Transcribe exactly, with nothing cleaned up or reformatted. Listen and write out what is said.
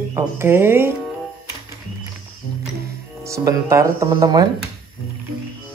Oke. Sebentar teman-teman.